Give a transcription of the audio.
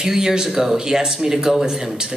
Few years ago, he asked me to go with him to the